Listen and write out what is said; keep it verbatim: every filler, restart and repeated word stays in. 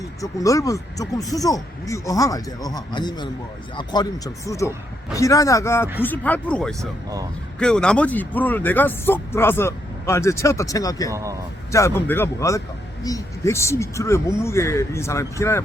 조금 넓은 조금 수조, 우리 어항 알지? 어항 아니면 뭐 이제 아쿠아리움처럼 수조, 피라냐가 구십팔 퍼센트가 있어. 어. 그리고 나머지 이 퍼센트를 내가 쏙 들어가서 아, 이제 채웠다 생각해. 어. 자, 그럼 내가 뭐가 될까? 이 백십이 킬로그램의 몸무게인 사람이 피라냐.